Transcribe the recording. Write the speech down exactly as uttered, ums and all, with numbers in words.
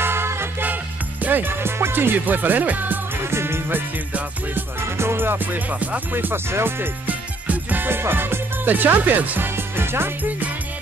Hey, what team do you play for anyway? What do you mean, what team do I play for? You know who I play for. I play for Celtic. Who do you play for? The champions. The champions?